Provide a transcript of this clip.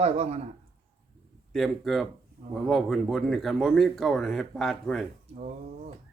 อยว่ามันน่ะ เตรียมเกือบว่าเพิ่นบนนี่กันบ่มีเก้าน่ะให้ปาดไว้ โอ้